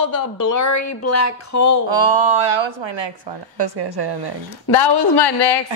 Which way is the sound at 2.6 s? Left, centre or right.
Right.